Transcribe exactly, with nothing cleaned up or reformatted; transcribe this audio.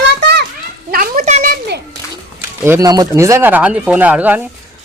నమ్ముతలేదు. ఏం నమ్ము? నిజంగా రాంది ఫోన్ అడుగు అని.